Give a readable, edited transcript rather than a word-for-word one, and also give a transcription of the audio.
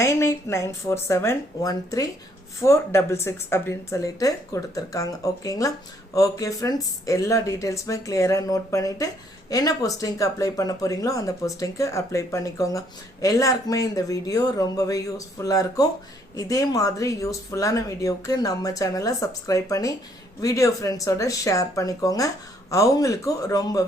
9894713466 அப்படின்னு சொல்லிட்டு கொடுத்துருக்காங்க. ஓகேங்களா? ஓகே ஃப்ரெண்ட்ஸ், எல்லா டீட்டெயில்ஸுமே கிளியராக நோட் பண்ணிவிட்டு என்ன போஸ்டிங்க்கு அப்ளை பண்ண போகிறீங்களோ அந்த போஸ்டிங்க்கு அப்ளை பண்ணிக்கோங்க. எல்லாருக்குமே இந்த வீடியோ ரொம்பவே யூஸ்ஃபுல்லாக இருக்கும். இதே மாதிரி யூஸ்ஃபுல்லான வீடியோவுக்கு நம்ம சேனலை சப்ஸ்கிரைப் பண்ணி வீடியோ ஃப்ரெண்ட்ஸோட ஷேர் பண்ணிக்கோங்க. அவங்களுக்கும் ரொம்ப.